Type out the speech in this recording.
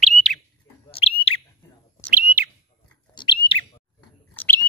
(no speech)